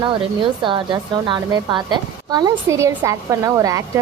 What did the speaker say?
ஒரு news just நானுமே பார்த்தேன். பல சீரியல்ஸ் ஆக்ட் பண்ண ஒரு ஆக்டர்.